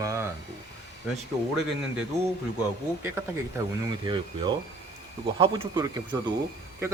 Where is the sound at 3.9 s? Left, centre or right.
Centre.